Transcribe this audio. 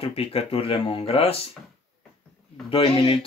Picături lemongrass, 2 ml.